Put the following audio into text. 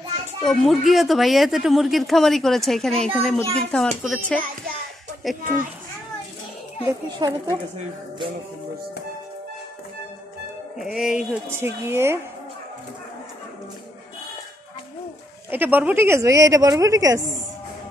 ও মুরগিও তো ভাইয়া তো একটু মুরগির খামারই করেছে এখানে, এখানে মুরগির খামার করেছে। একটু দেখি সরো তো। এই হচ্ছে গিয়ে এটা বরবটি গাছ ভাইয়া, এটা বরবটি গাছ।